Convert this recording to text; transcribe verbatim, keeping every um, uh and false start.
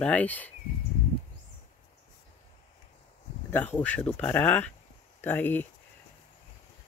Da Roxa do Pará, tá aí.